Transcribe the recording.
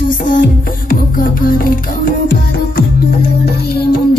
చూస్తారు. ఒక కాదు కౌను కాదు కట్టులోన ఏముంది.